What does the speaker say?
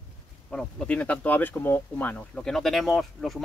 Bueno, lo tienen tanto aves como humanos. Lo que no tenemos los humanos.